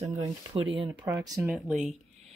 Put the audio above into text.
I'm going to put in approximately